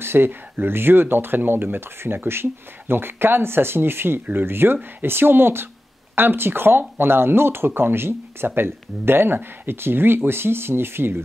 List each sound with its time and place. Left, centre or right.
0.0 s speech: right